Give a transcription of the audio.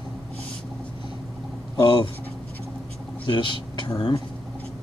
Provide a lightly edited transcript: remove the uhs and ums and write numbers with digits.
of this term.